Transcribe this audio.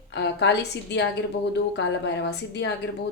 ಕಾಲಿ ಸಿದ್ಧಿ ಆಗಿರಬಹುದು, ಕಾಲಭೈರವ ಸಿದ್ಧಿ ಆಗಿರಬಹುದು.